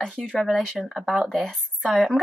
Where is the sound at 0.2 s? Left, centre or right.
Centre.